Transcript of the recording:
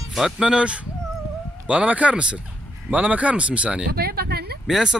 Fatma Nur. Bana bakar mısın? Bana bakar mısın bir saniye? Babaya bak anne. Bir el.